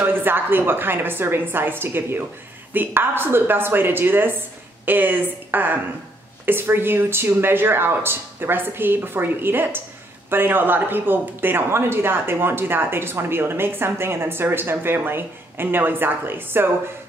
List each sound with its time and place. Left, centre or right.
0.0 s a woman's voice: right